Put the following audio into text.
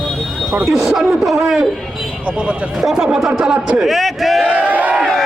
ঈর্ষান্বিত হয়ে অপপ্রচার চালাচ্ছে।